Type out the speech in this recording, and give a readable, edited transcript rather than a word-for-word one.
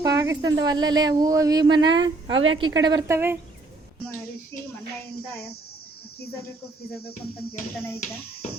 ಪಾಕಿಸ್ತಾನದ ಅಲ್ಲಲ್ಲೇ ಅವು ವಿಮಾನ, ಅವು ಯಾಕೆ ಈ ಕಡೆ ಬರ್ತವೆ? ರಿಷಿ ಮೊನ್ನೆಯಿಂದ ಪಿಜ್ಜಾ ಬೇಕು, ಪಿಜ್ಜಾ ಬೇಕು ಅಂತಂದು ಕೇಳ್ತಾನೆ ಇದ್ದ.